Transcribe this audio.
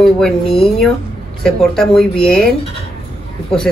Muy buen niño, se porta muy bien. Y pues.